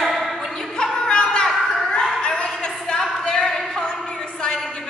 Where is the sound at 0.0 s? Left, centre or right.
Centre.